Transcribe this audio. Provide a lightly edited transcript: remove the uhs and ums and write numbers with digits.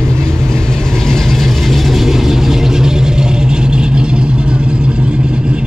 (no speech)